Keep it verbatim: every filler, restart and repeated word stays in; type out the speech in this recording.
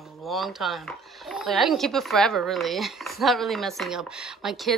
Long time. Like, I can keep it forever, really. It's not really messing up. My kids.